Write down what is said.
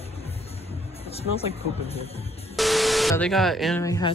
It smells like poop in here. They got anime hats.